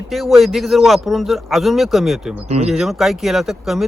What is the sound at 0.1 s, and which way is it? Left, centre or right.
Speech, centre.